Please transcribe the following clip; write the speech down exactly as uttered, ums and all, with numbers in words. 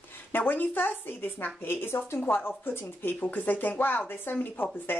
Now when you first see this nappy, it's often quite off-putting to people because they think, wow, there's so many poppers there.